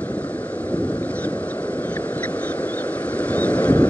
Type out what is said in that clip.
(no speech)